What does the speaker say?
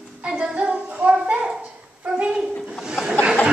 And a little Corvette for me.